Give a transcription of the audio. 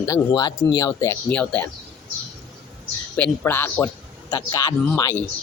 ทั้งหัวเหี่ยวแตกเหี่ยวแตน เป็นปรากฏการณ์ใหม่